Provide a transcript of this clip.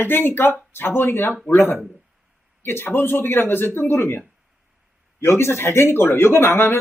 되니까 자본이 그냥 올라가는 거야. 이게 자본소득이라는 것은 뜬구름이야. 여기서 잘 되니까 올라가. 이거 망하면.